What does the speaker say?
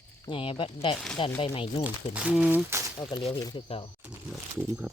ใหญ่บ่ได้ดันใบใหม่นู่นขึ้น เขาก็เลี้ยวเห็นคือเก่า ดอกตูมครับ